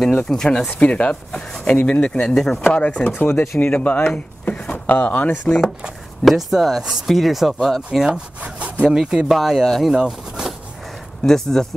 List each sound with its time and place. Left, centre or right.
0.0 s speech: centre
0.7 s speech: left
2.3 s speech: centre
2.8 s speech: left
6.2 s speech: centre
7.1 s speech: centre
8.1 s wood: right
8.9 s speech: centre
9.3 s speech: centre
9.8 s speech: centre
11.2 s speech: centre